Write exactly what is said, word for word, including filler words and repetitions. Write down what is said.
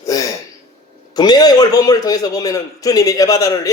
분명히 오늘 본문을 통해서 보면은 주님이 에바다를.